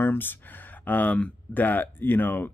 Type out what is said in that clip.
Arms, that, you know,